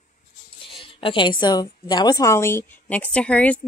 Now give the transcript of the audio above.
Okay, so that was Holly. Next to her is